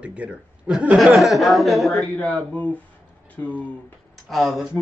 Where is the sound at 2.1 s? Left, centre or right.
Left.